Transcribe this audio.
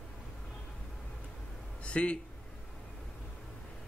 See.